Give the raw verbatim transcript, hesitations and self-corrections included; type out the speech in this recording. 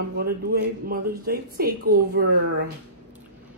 I'm gonna do a Mother's Day takeover.